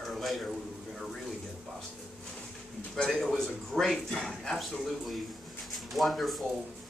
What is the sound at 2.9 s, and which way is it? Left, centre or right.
Speech, centre.